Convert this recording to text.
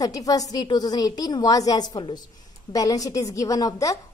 31/3/2018 was as follows. Balance sheet is given of the.